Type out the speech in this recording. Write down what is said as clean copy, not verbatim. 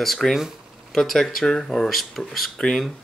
The screen protector or screen.